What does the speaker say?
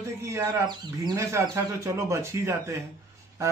कि यार आप भीगने से अच्छा तो चलो बच ही जाते हैं।